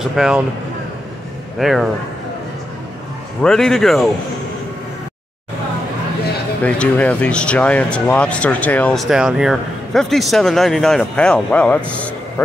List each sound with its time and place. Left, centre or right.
0.0 s speech: centre
1.6 s speech: centre
3.4 s speech: centre
6.6 s speech: centre